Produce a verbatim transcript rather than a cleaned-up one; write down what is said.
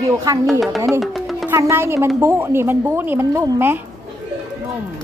วิวข้างนี้แบบนี้นี่ข้างในนี่มันบุนี่มันบุนี่มันนุ่มไหม นุ่ม